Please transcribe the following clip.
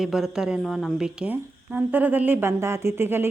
ಬರ್ತಾರೆ ಅನ್ನುವ ನಂಬಿಕೆ. ನಂತರದಲ್ಲಿ ಬಂದ ಅತಿಥಿಗಳಿಗೆ.